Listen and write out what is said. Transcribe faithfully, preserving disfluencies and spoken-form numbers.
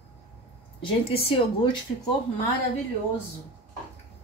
Gente, esse iogurte ficou maravilhoso.